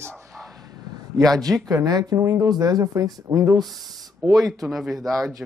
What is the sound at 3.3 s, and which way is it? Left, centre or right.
Speech, right.